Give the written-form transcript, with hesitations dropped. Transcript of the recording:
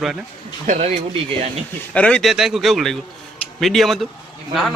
રવિ ઉડી ગયા ની. રવિ, તે ચાખ્યું, કેવું લાગ્યું? મીડિયમ હતું.